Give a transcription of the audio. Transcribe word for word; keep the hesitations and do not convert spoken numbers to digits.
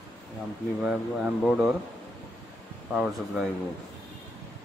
Amplifier को M board और power supply board.